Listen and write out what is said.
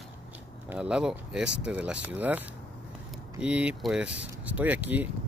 Al lado este de la ciudad. Y pues estoy aquí.